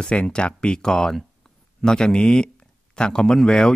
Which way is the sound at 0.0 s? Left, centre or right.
Left.